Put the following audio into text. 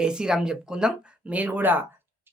జై శ్రీరామ్ చెప్పుకుందాం. మీరు కూడా.